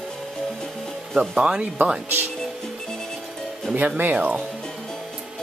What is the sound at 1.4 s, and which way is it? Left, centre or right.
Speech, centre.